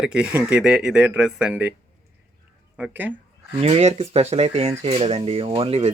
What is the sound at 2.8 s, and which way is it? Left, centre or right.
Speech, centre.